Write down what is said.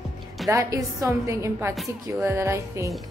That is something in particular that I think